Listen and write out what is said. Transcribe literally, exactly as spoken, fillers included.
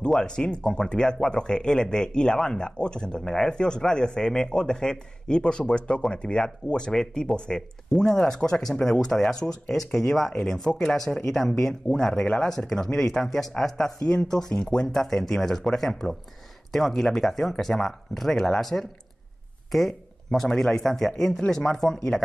Dual SIM con conectividad cuatro G L T E y la banda ochocientos megahercios, radio F M, O T G y por supuesto conectividad U S B tipo C. Una de las cosas que siempre me gusta de Asus es que lleva el enfoque láser y también una regla láser que nos mide distancias hasta ciento cincuenta centímetros. Por ejemplo, tengo aquí la aplicación que se llama Regla Láser, que vamos a medir la distancia entre el smartphone y la